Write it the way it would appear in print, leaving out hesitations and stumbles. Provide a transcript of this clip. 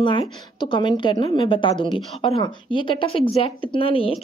आए तो कमेंट करना, मैं बता दूंगी। और हाँ, ये cut off exact इतना नहीं है।